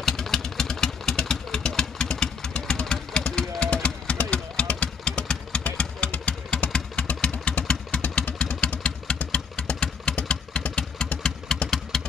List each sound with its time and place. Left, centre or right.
0.0 s vehicle: centre
11.9 s engine: centre